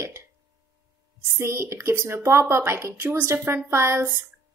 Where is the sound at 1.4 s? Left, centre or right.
Right.